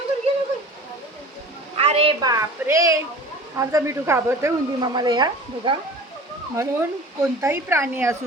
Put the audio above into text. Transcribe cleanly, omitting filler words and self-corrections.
लवकर घे, लवकर. अरे बापरे, आमचा मिठू घाबरतोय उंदीर मामाला. ह्या बघा, म्हणून कोणताही प्राणी असू.